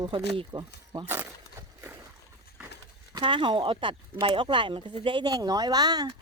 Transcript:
เขาดีกว่าว่ะ ถ้าเราเอาตัดใบออกลายมันก็จะได้แดงน้อยว่า